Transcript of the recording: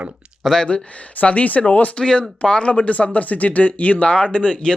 അതായത് Satheesan Austrian parliament സന്ദർശിച്ചിട്ട് ഈ നാടിന്